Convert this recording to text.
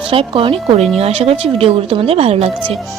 Subscribe করনি করে নিও। আশা করছি ভিডিওগুলো তোমাদের ভালো লাগছে।